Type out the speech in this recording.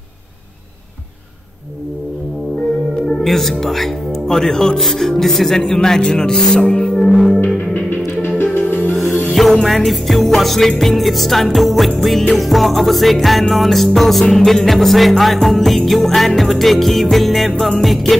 Music by Audio Hurts. This is an imaginary song. Yo man, if you are sleeping, it's time to wake. We live for our sake. An honest person will never say I only give and never take. He will never make a